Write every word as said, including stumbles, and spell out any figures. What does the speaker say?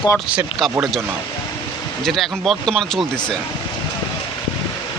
কট set কাপড়ের জন্য, যেটা এখন বর্তমানে চলতেছে।